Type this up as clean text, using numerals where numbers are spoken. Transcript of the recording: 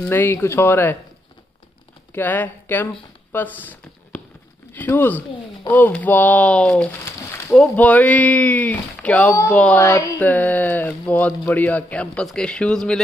नहीं, कुछ और है। क्या है? Campus shoes. ओ वाह, ओ भाई क्या बात है, बहुत बढ़िया कैंपस के शूज मिले।